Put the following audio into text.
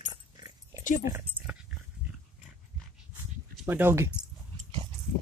Chibo. It's my doggy.